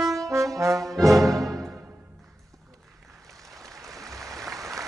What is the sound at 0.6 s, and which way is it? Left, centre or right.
Brass instrument, right.